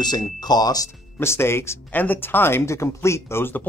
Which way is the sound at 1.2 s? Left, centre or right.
Left.